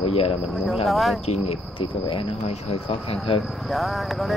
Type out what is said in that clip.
Bây giờ là mình muốn làm một cái chuyên nghiệp thì có vẻ nó hơi hơi khó khăn hơn.